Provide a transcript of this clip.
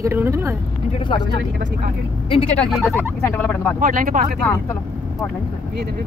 Indicator ठीक है, बस इंडिकेटर ये इधर से सेंटर वाला बटन दबा दो। हॉटलाइन के पास। हां चलो हॉटलाइन। ये।